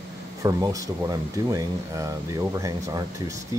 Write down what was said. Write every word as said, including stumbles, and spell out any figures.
For most of what I'm doing, uh, the overhangs aren't too steep.